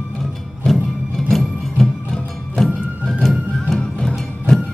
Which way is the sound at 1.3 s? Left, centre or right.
Centre.